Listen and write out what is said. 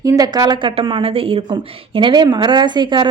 இந்த காலகட்டமானது இருக்கும். எனவே மகர ராசிக்காரர்.